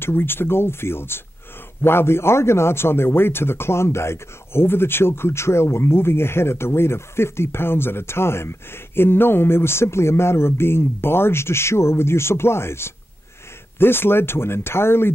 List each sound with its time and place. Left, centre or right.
0.0 s speech: left